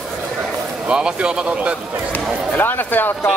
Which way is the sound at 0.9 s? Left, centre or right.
Centre.